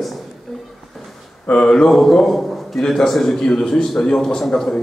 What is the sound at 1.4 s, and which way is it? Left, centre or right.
Speech, left.